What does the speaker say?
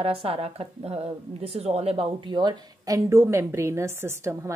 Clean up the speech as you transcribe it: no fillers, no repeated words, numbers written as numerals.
सारा this is all about your endomembranous system.